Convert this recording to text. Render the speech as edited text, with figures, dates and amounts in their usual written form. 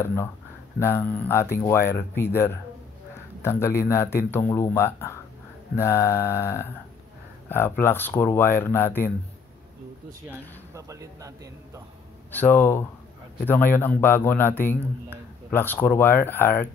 No, ng ating wire feeder. Tanggalin natin tong luma na flux core wire natin. Lotus yan. Papalit natin ito. So, ito ngayon ang bago nating flux core wire.